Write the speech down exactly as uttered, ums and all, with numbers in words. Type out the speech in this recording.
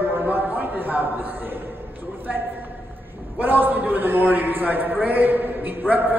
Who are not going to have this day. So we're thankful. What else do you do in the morning besides pray, eat breakfast?